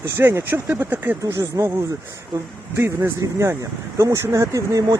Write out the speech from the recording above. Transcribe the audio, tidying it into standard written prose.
Женя, що в тебе таке дуже знову дивне зрівняння? Тому що негативні емоції.